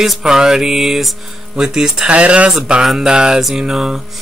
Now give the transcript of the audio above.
These parties with these tight ass bandas, you know.